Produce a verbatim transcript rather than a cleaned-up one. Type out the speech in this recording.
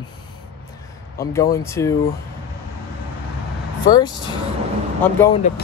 I'm going to, first, I'm going to